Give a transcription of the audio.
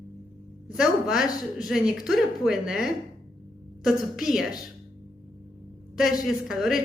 Zauważ, że niektóre płyny, to co pijesz, też jest kaloryczne.